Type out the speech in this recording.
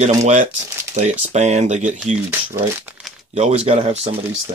Get them wet, they expand, they get huge, right? You always got to have some of these things.